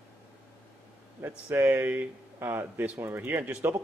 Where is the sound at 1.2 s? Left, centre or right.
Right.